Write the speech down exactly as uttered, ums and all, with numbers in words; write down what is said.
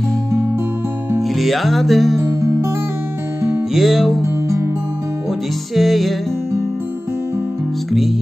Iliade, eu Odisee, scrie.